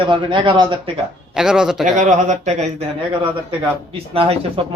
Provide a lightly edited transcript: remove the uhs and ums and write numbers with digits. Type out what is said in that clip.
পারবেন 11,000 টাকা। 11,000 টাকা। 11,000 টাকা, এই দেখেন 11,000 টাকা, বিছনা হাইসে সব।